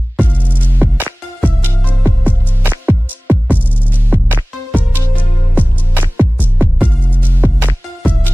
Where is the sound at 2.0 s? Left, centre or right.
Right.